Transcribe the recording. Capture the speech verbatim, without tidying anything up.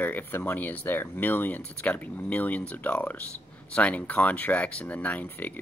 If the money is there. Millions. It's gotta be millions of dollars. Signing contracts in the nine figures.